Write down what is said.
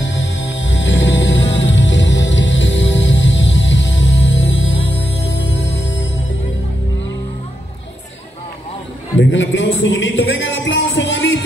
Venga el aplauso bonito, venga el aplauso bonito.